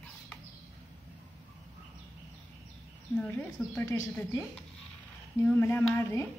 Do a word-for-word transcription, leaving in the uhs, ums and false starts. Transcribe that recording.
ನೋಡಿರಿ, super taste ಇರ್ತೈತಿ. ನೀವು ಮನ್ಯಾಗ ಮಾಡಿರಿ.